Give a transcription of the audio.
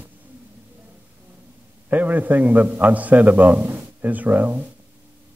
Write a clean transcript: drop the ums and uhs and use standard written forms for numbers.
Everything that I've said about Israel,